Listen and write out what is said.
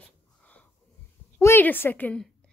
Wait a second.